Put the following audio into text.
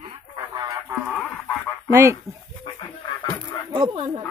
Naik. Up.